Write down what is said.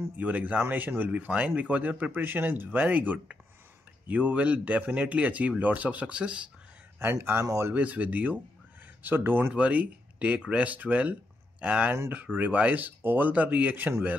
Your examination will be fine because your preparation is very good. You will definitely achieve lots of success and I'm always with you. So don't worry, take rest well and revise all the reaction well.